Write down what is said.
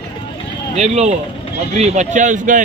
देख लो, वो बकरी बच्चा है उसका।